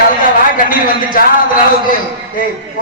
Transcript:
அழுதாவா கண்ணீர் வந்துச்சா? அதனால. டேய்.